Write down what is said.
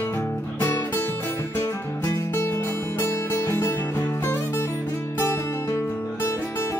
(no speech)